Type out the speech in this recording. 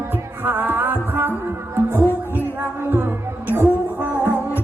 ขาทั้งคู่เคียง คู่ของ